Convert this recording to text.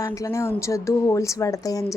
దాంట్లోనే ఉంచొద్దు, హోల్స్ పడతాయి అని.